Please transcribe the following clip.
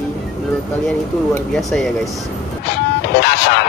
Menurut kalian itu luar biasa ya guys.